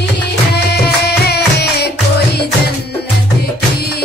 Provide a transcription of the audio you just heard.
है, कोई जन्नत की।